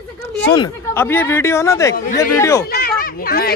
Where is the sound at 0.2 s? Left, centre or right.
Centre.